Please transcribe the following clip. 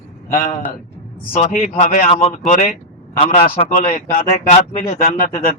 সহিভাবে আমল করে আমরা সকলে কাঁধে কাঁধ মিলে জান্নাতে যেতে।